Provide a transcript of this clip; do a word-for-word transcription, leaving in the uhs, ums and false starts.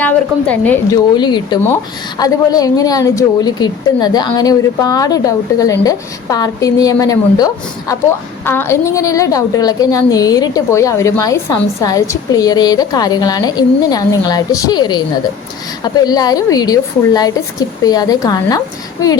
എല്ലാവർക്കും തന്നെ ജോലി കിട്ടുമോ, അതുപോലെ എങ്ങനെയാണ് ജോലി കിട്ടുന്നത്, അങ്ങനെ ഒരുപാട് ഡൗട്ടുകളുണ്ട്. പാർട്ടി നിയമനമുണ്ടോ, അപ്പോൾ എന്നിങ്ങനെയുള്ള ഡൗട്ടുകളൊക്കെ ഞാൻ നേരിട്ട് പോയി അവരുമായി സംസാരിച്ച് ക്ലിയർ ചെയ്ത കാര്യങ്ങളാണ് ഇന്ന് ഞാൻ നിങ്ങളായിട്ട് ഷെയർ ചെയ്യുന്നത്. അപ്പോൾ എല്ലാവരും വീഡിയോ ഫുള്ളായിട്ട് സ്കിപ്പ് ചെയ്യാതെ കാണണം. വീഡിയോ.